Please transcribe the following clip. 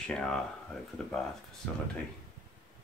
Shower over the bath facility.